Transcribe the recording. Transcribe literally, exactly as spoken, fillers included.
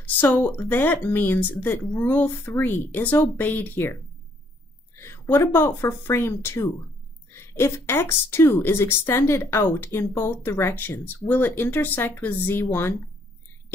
So that means that rule three is obeyed here. What about for frame two? If X two is extended out in both directions, will it intersect with Z one?